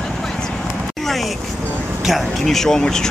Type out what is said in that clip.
Like, Can you show them which